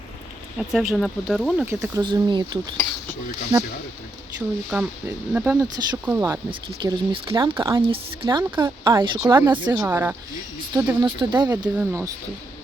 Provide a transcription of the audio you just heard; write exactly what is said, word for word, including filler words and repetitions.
А це вже на подарунок, я так розумію, тут На- Чоловікам сигарети. Чоловікам. Напевно, це шоколад, наскільки я розумію. Склянка, а ні, склянка, а, і шоколадна сигара. сто дев'яносто дев'ять дев'яносто.